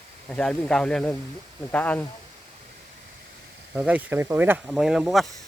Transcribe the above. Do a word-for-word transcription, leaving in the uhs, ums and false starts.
Si Alvin kahuli na nag- nagtaan. So guys, kami pauwi na. Abangan lang bukas.